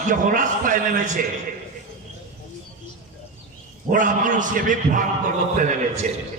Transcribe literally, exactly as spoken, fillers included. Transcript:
যখন রাস্তায় নেমেছে, ওরা মানুষকে বিভ্রান্ত করতে নেমেছে।